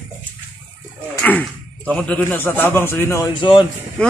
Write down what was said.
Tungod na sa tabang sa Ginoo, igsoon.